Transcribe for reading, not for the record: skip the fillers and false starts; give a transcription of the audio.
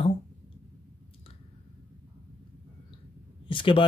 हूँ। इसके बाद।